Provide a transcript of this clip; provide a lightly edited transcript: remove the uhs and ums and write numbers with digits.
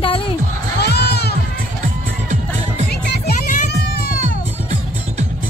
Dali.